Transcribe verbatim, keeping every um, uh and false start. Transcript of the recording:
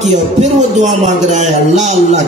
किया। फिर वो दुआ मांग रहा है, अल्लाह अल्लाह।